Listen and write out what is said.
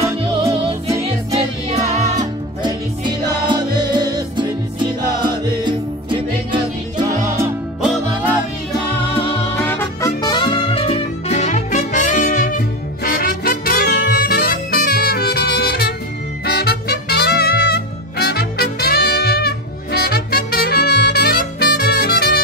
Años en este día, felicidades, felicidades, que tengas dicha toda la vida.